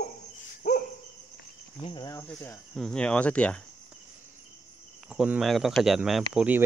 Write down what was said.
นี่เหรอ เอาสักเตื้อ เนี่ย เอาสักเตื้อ คนมาก็ต้องขยันมา ปกติ